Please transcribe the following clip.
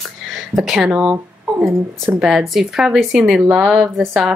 A kennel and some beds. You've probably seen they love the soft